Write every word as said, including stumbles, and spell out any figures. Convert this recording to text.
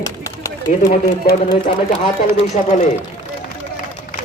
ইতিমধ্যে উদ্বোধন হয়েছে। আমরা একটা হাত তালি দিই সকলে।